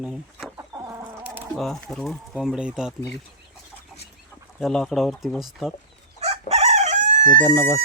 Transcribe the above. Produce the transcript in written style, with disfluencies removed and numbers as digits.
नाही. पहा, सर्व कोंबड्या इथं आतमध्ये या लाकडावरती बसतात. हे त्यांना बस.